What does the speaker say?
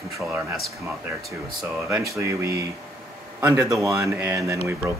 Control arm has to come out there too. So eventually we undid the one, and then we broke